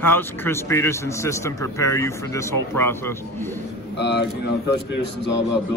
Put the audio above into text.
How's Chris Petersen's system prepare you for this whole process? Coach Petersen's all about building.